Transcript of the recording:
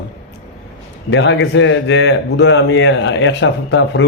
দেখা গেছে যে বোধহয় আমি এক সপ্তাহ পরে।